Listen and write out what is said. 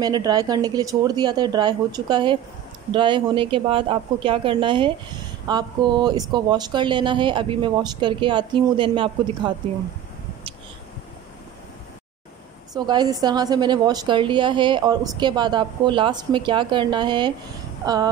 मैंने ड्राई करने के लिए छोड़ दिया था, ड्राई हो चुका है। ड्राई होने के बाद आपको क्या करना है, आपको इसको वॉश कर लेना है। अभी मैं वॉश करके आती हूँ, then मैं आपको दिखाती हूँ। सो गाइस, इस तरह से मैंने वॉश कर लिया है और उसके बाद आपको लास्ट में क्या करना है,